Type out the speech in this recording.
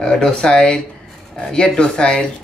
Docile, yet docile.